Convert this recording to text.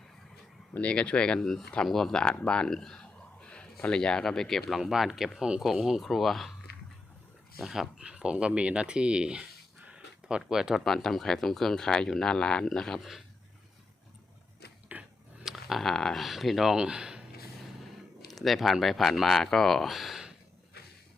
วันนี้ก็ช่วยกันทำความสะอาดบ้าน ภรรยาก็ไปเก็บหลังบ้าน เก็บห้องคงห้องครัวนะครับ ผมก็มีหน้าที่ทอดกล้วยทอดมันทำไข่ทรงเครื่องขายอยู่หน้าร้านนะครับ พี่น้องได้ผ่านไปผ่านมาก็